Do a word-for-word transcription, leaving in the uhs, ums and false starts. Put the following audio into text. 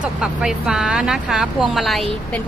จกปรับไฟฟ้านะคะ พวงมาลัยเป็น